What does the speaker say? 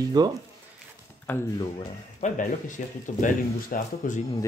Allora, poi è bello che sia tutto bello imbustato, così non